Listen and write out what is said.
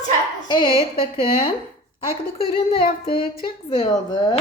Evet, bakın. Arkada kuyruğunu da yaptık. Çok güzel oldu.